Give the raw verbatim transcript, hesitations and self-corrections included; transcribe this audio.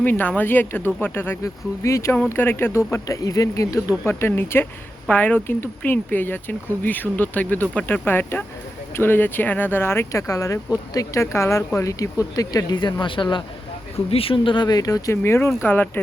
আমি নামাজি একটা দোপাট্টা থাকবে, খুবই চমৎকার একটা দোপাট্টা। ইভেন কিন্তু দোপাট্টার নিচে পায়েরও কিন্তু প্রিন্ট পেয়ে যাচ্ছেন, খুবই সুন্দর থাকবে দোপাট্টার পায়েরটা। চলে যাচ্ছে অ্যানাদার আরেকটা কালারে। প্রত্যেকটা কালার কোয়ালিটি, প্রত্যেকটা ডিজাইন মাশাআল্লাহ খুবই সুন্দর হবে। এটা হচ্ছে মেরুন কালারটা।